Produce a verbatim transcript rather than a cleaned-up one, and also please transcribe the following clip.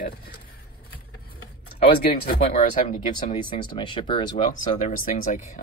I was getting to the point where I was having to give some of these things to my shipper as well. So there was things like